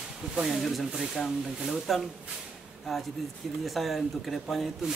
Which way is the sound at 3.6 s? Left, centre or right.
Centre.